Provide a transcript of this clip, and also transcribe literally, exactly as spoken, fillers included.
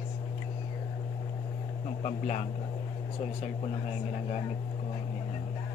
Ng pamblaga. So yung cellphone lang kaya ginagamit ko. Ayan.